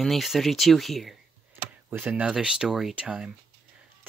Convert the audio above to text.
Greenleaf 32 here with another story time.